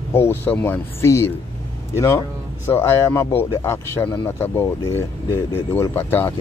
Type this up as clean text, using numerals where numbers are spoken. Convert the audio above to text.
how someone feel, you know? True. So I am about the action and not about the whole talking.